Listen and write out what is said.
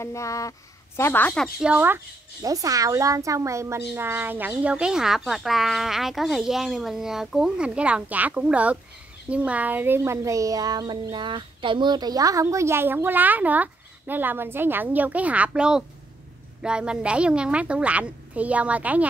Mình sẽ bỏ thịt vô á để xào lên, xong rồi mình nhận vô cái hộp, hoặc là ai có thời gian thì mình cuốn thành cái đòn chả cũng được. Nhưng mà riêng mình thì mình trời mưa trời gió không có dây không có lá nữa, nên là mình sẽ nhận vô cái hộp luôn, rồi mình để vô ngăn mát tủ lạnh. Thì giờ mời cả nhà.